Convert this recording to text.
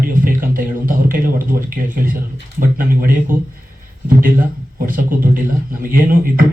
Audio fake ಅಂತ ಹೇಳು ಅಂತ ಅವ್ರ ಕೈಲೇ ಹೊಡೆದು ಹೊಡೆದು ಕೇಳಿಸಿರೋರು. ಬಟ್ ನಮಗೆ ಹೊಡೆಯೋಕ್ಕೂ ದುಡ್ಡಿಲ್ಲ, ಹೊಡ್ಸೋಕ್ಕೂ ದುಡ್ಡಿಲ್ಲ. ನಮಗೇನು ಈ ದುಡ್ಡು.